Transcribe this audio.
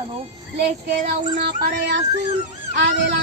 Les queda una pared azul adelante.